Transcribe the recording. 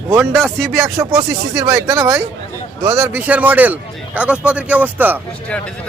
Honda CB 125 সিসির bike, তাই না ভাই? 2020-এর মডেল। কাগজপত্রের কি অবস্থা?